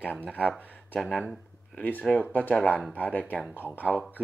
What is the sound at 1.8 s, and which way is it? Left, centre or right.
Speech, left.